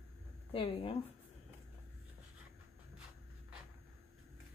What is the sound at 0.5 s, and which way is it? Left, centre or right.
Speech, centre.